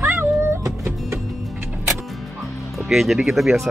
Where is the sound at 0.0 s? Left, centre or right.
Right.